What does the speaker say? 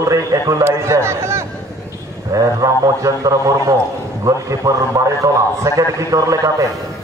रे equaliser Ramchandra Murmu goalkeeper बाड़ेटोला second kicker लेकाते।